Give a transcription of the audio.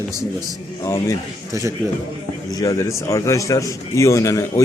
Hayırlısını versin. Amin. Teşekkür ederim. Rica ederiz. Arkadaşlar iyi oynanan.